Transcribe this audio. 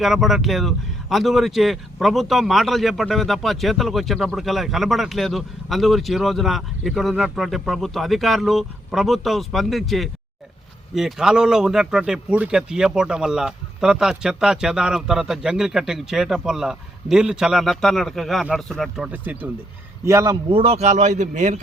కనపడట్లేదు. అందుగురించి ప్రభుత్వం మాటలు చెప్పడమే తప్ప చేతులకు వచ్చేటప్పటికల్లా కనబడట్లేదు. అందుగురించి ఈ రోజున ఇక్కడ ఉన్నటువంటి ప్రభుత్వ అధికారులు, ప్రభుత్వం స్పందించి ఈ కాలువలో ఉన్నటువంటి పూడిక తీయపోవటం వల్ల, తర్వాత చెత్త చెదారం, తర్వాత జంగిల్ కటింగ్ చేయటం వల్ల నీళ్లు చాలా నత్తనడకగా నడుస్తున్నటువంటి స్థితి ఉంది. ఇవాళ మూడో కాలువ, ఇది మెయిన్.